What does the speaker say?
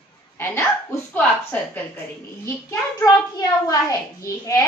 है ना, उसको आप सर्कल करेंगे। ये क्या ड्रॉ किया हुआ है? ये है।